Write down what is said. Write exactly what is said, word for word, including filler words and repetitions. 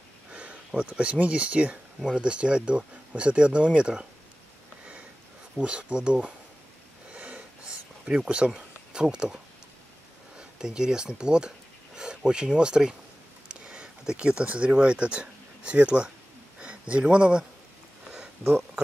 От восьмидесяти может достигать до высоты одного метра. Вкус плодов с привкусом фруктов. Это интересный плод, очень острый. Вот такие вот он созревает от светло-зеленого до